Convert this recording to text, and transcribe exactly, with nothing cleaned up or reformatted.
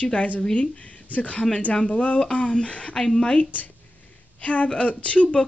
You guys are reading, so comment down below. Um, I might have a, two books.